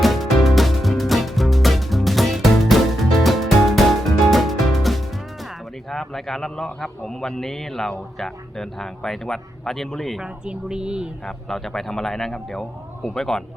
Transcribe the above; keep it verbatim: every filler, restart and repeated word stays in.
สวัสดีครับ รายการลัดเลาะครับ ผมวันนี้เราจะเดินทางไปจังหวัดปราจีนบุรี ปราจีนบุรี ครับ เราจะไปทำอะไรนะครับ เดี๋ยวอุบไว้ก่อน